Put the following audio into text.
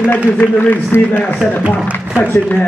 Legends in the ring, Steve, like I said, a fetching.